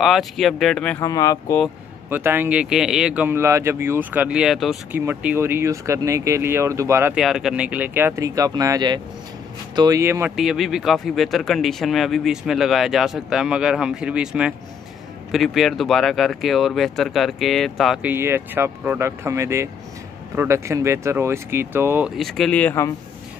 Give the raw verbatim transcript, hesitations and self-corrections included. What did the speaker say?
आज की अपडेट में हम आपको बताएंगे कि एक गमला जब यूज़ कर लिया है तो उसकी मिट्टी को रीयूज़ करने के लिए और दोबारा तैयार करने के लिए क्या तरीका अपनाया जाए। तो ये मिट्टी अभी भी काफ़ी बेहतर कंडीशन में अभी भी इसमें लगाया जा सकता है, मगर हम फिर भी इसमें प्रिपेयर दोबारा करके और बेहतर करके ताकि ये अच्छा प्रोडक्ट हमें दे, प्रोडक्शन बेहतर हो इसकी। तो इसके लिए हम।